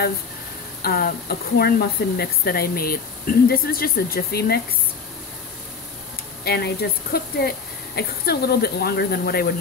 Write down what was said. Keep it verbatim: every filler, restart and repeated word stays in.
Uh, a corn muffin mix that I made. This was just a Jiffy mix, and I just cooked it. I cooked it a little bit longer than what I would